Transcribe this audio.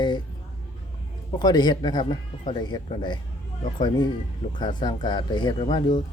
บ่ค่อยได้เฮ็ดนะครับนะบ่ค่อยได้เฮ็ดปานใดบ่ค่อยมีลูกค้าสั่งก็ได้เฮ็ดประมาณอยู่